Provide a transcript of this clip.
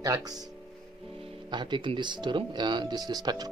x. I have taken this term, this is factor.